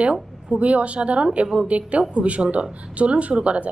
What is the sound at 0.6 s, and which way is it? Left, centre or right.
A woman's voice, right.